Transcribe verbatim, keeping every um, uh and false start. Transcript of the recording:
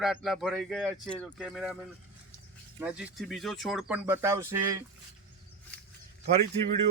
આટલા ભરાઈ ગયા છે. તો કેમેરામેન નજીકથી બીજો છોડ પણ બતાવશે. ફરીથી વિડીયો.